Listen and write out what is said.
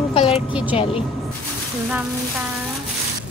Colour की jelly. 감사합니다.